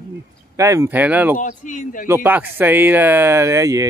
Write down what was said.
梗係唔平啦，過千就 640啦，你阿爺。